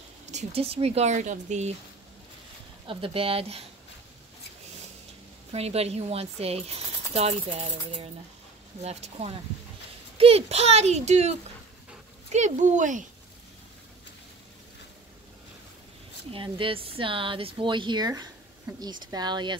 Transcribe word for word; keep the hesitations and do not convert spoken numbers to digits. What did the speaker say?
To disregard of the of the bed for anybody who wants a doggy bed over there in the left corner. Good potty, Duke. Good boy. And this uh, this boy here from East Valley has